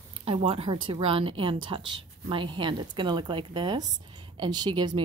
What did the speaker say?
I want her to run and touch my hand. It's going to look like this, and she gives me